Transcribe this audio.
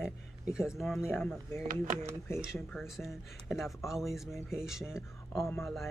Because normally I'm a very, very patient person, and I've always been patient all my life.